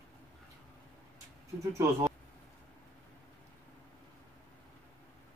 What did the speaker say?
Chuchu.